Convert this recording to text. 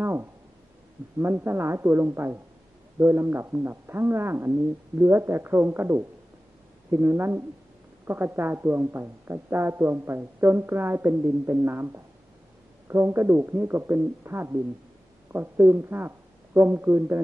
น่า มันสลายตัวลงไป โดยลำดับลำดับทั้งร่างอันนี้เหลือแต่โครงกระดูก สิ่งนั้น ก็กระจายตัวลงไปกระจายตัวลงไปจนกลายเป็นดินเป็นน้ำไป โครงกระดูกนี้ก็เป็นธาตุดิน ก็ซึมซาบกลมกลืนเป็น